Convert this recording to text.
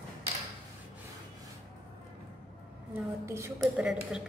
நான் ஒரு tissue paper எடுத்திருக்கேன்.